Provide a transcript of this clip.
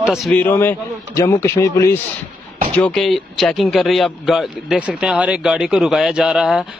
तस्वीरों में जम्मू कश्मीर पुलिस जो कि चेकिंग कर रही है, आप देख सकते हैं हर एक गाड़ी को रुकाया जा रहा है।